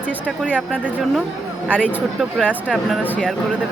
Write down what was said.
চেষ্টা করি আপনাদের জন্য। আর এই ছোট্ট প্রয়াসটা আপনারা শেয়ার করে দেবেন।